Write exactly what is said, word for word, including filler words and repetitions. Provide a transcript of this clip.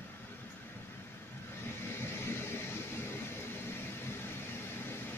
(no speech)